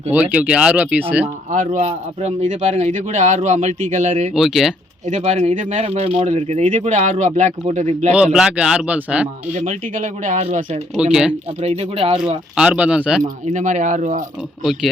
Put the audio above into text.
Okay, 6 ரூபா piece. ஆமா, 6 ரூபா. அப்புறம் இது பாருங்க, இது கூட 6 ரூபா, மல்டி கலரு. இது பாருங்க, இது மேல மேல மாடல் இருக்குது. இது கூட 6 ரூபா, பிளாக் போட்டது, பிளாக். ஓ, பிளாக் 6 ரூபா சார். ஆமா, இது மல்டி கலர் கூட 6 ரூபா சார். அப்புறம் இது கூட 6 ரூபா. 6 ரூபா தான் சார். ஆமா, இந்த மாதிரி 6 ரூபா. ஓகே.